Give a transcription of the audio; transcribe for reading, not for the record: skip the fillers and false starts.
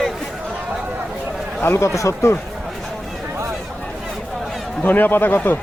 আলু কত? 70। ধনিয়া পাতা কত?